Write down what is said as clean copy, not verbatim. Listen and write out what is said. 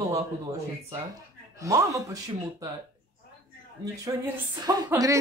Была художница. Мама почему-то ничего не рисовала.